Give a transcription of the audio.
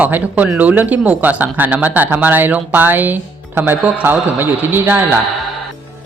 บอกให้ทุกคนรู้เรื่องที่หมู่เกาะสังหารอมตะทำอะไรลงไป ทำไมพวกเขาถึงมาอยู่ที่นี่ได้ล่ะ?